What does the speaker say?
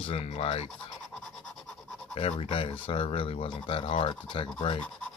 Like every day, so it really wasn't that hard to take a break.